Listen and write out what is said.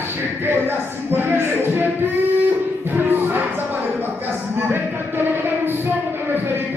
Oyo asikola Il est le biso. Dieu tout puissant. Nzambe aleki makasi mingi. Et quand nous sommes dans le véritable.